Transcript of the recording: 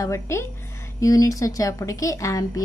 కాబట్టి యూనిట్స్ వచ్చేప్పటికి యాంపియర్.